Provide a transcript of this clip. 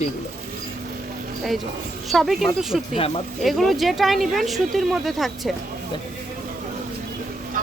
এগুলো। এই যে সবই কিন্তু সুতি। হ্যাঁ, এগুলো যেটাই নেবেন সুতির মধ্যে থাকছে। দেখেন।